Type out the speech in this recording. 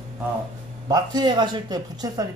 아, 마트에 가실 때 부채살이.